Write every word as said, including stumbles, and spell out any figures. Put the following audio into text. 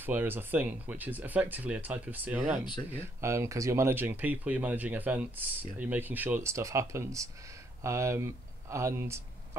Software as a thing, which is effectively a type of C R M. Yeah, absolutely, yeah. Um, 'cause you're managing people, you're managing events, Yeah. you're making sure that stuff happens. Um, and